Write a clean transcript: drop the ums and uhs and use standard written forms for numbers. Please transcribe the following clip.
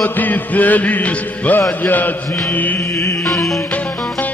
Ό,τι θέλεις παλιατζή.